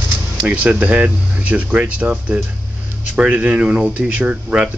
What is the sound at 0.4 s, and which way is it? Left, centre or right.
Speech, centre.